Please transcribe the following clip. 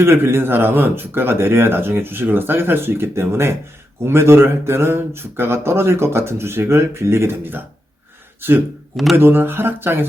주식을 빌린 사람은 주가가 내려야 나중에 주식을 더 싸게 살 수 있기 때문에 공매도를 할 때는 주가가 떨어질 것 같은 주식을 빌리게 됩니다. 즉, 공매도는 하락장에서